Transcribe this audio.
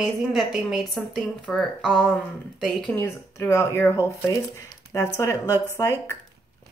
Amazing that they made something for that you can use throughout your whole face. That's what it looks like.